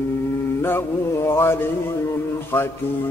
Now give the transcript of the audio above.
إِنَّهُ عَلِيٌّ حَكِيمٌ.